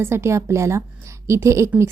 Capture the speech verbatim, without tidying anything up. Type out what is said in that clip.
त्यासाठी आपल्याला इथे एक मिक्स.